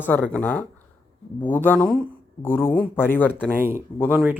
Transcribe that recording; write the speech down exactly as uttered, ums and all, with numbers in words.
Sir இருக்குன்னா, புதனும் குருவும் பரிவர்த்தனை. புதன் வீட்டில்.